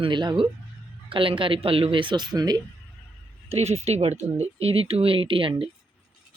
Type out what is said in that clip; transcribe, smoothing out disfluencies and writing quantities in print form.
ఇలాగు కలంకారీ పళ్ళు వేసి వస్తుంది. 350 పడుతుంది. ఇది 280 అండి.